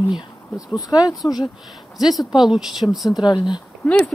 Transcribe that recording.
Распускается уже. Здесь вот получше, чем центральная. Ну и в